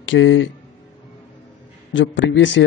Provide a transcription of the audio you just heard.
कि जो previous year.